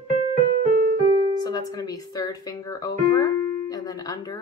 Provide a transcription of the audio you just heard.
So that's going to be third finger over and then under.